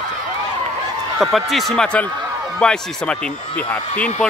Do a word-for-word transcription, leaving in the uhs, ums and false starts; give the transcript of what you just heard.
तो पच्चीस हिमाचल, बाईस इस समय टीम बिहार, तीन पॉइंट।